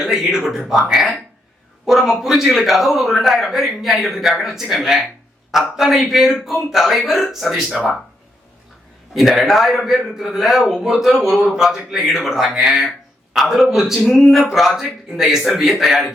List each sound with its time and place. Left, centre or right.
0.0 s a man's voice: centre
9.1 s a man's voice: centre